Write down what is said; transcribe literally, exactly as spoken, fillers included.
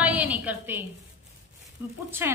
ये नहीं करते, पूछे।